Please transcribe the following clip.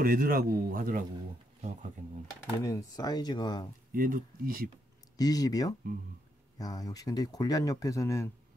Red라고 하더라고, 정확하게는. 얘는 사이즈가 얘도 20. 20이요? 야, 역시 근데 골리앗 옆에서는.